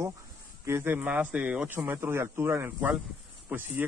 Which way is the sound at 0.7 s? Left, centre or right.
Right.